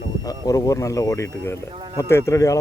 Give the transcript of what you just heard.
ஒரு போர் நல்லா ஓடிட்டு இருக்கு. அதில் மொத்தம் எத்தனை அடி ஆழம்?